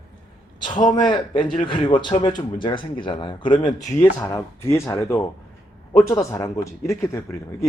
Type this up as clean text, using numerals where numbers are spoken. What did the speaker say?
처음에 뺀질거리고 처음에 좀 문제가 생기잖아요. 그러면 뒤에 잘해도 어쩌다 잘한 거지 이렇게 돼버리는 거예요. 이게.